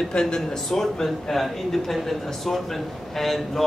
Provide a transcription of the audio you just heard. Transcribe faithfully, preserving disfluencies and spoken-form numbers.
Independent assortment, uh, independent assortment and law.